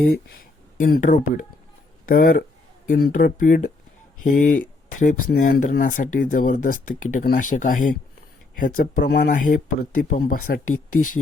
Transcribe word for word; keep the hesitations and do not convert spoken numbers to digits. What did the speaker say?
इंट्रोपिड. तर इंट्रोपिड हे थ्रिप्स नियंत्रणासाठी जबरदस्त कीटकनाशक आहे. ह्याचं प्रमाण आहे प्रतिपंपासाठी तीस.